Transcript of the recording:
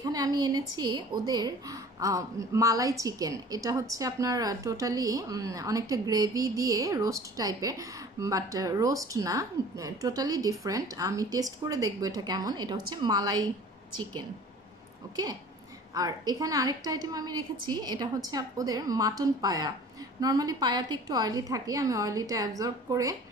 এখানে আমি এনেছি ওদের মালাই চিকেন। এটা হচ্ছে আপনার টোটালি অনেকটা গ্রেভি দিয়ে রোস্ট টাইপের, বাট রোস্ট না, টোটালি ডিফারেন্ট। আমি টেস্ট করে দেখবো এটা কেমন। এটা হচ্ছে মালাই চিকেন, ওকে। আর এখানে আরেকটা আইটেম আমি রেখেছি, এটা হচ্ছে ওদের মাটন পায়া। নর্মালি পায়াতে একটু অয়েলি থাকে, আমি অয়েলিটা অ্যাবজর্ব করে।